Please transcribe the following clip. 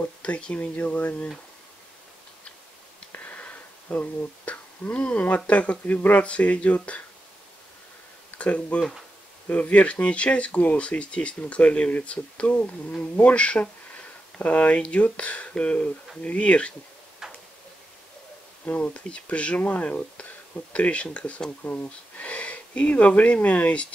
Вот такими делами. Вот. Ну, а так как вибрация идет, как бы верхняя часть голоса, естественно, колеблется, то больше идет верхний. Вот, видите, прижимаю, вот трещинка сомкнулась. И во время,